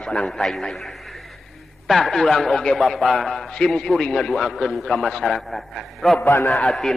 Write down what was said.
Nang tayung. Tah urang oge Bapa sim kuring ngaduakeun ka masyarakat. Rabbana atina.